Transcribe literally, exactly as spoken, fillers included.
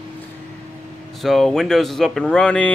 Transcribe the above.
So Windows is up and running.